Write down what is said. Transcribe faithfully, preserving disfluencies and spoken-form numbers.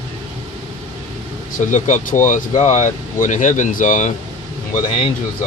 So look up towards God, where the heavens are and where the angels